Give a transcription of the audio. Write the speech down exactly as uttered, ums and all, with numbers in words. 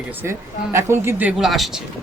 গেছে, এখন কিন্তু এগুলো আসছে।